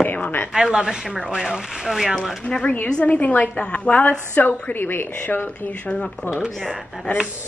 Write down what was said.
Okay, I'm on it. I love a shimmer oil. Oh yeah, look. I've never used anything like that. Wow, that's so pretty. Wait, can you show them up close? Yeah, that is